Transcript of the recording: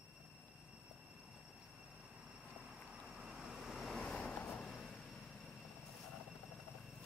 (no speech)